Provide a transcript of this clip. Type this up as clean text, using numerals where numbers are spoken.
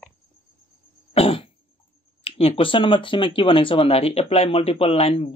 यहाँ question number 3 मा के भनेको छ भन्दाखेरि apply multiple line.